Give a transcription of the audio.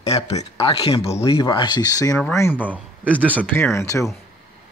Epic. I can't believe I actually seen a rainbow. It's disappearing too.